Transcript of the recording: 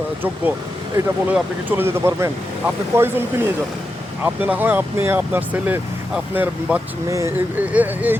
যোগ্য, এটা বলে আপনি কি চলে যেতে পারবেন? আপনি কয়জনকে নিয়ে যাবেন? আপনি না হয় আপনি আপনার ছেলে, আপনার বাচ্চা, মেয়ে, এই।